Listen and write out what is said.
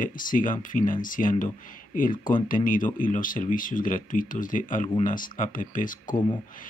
Sigan financiando el contenido y los servicios gratuitos de algunas apps como